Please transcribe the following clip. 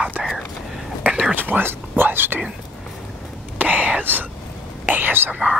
Out there. And there's Weston Gaz ASMR.